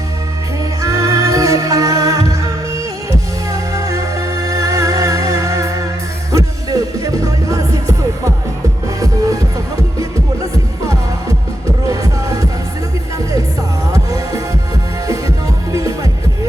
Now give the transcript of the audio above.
ให้อายป่าเมียมา เครื่องดื่มM150สูตรใหม่ สูตรผสมน้ำผึ้งเพียงขวดละ10 บาท รวมสร้างสรรค์ศิลปินนางเอกสาว ที่คือน้องปีใหม่เค